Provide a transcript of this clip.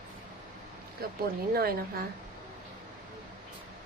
เกลือป่นนิดหน่อยนะคะ